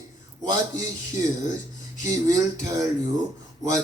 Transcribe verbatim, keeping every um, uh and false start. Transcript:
What he hears, he will tell you what.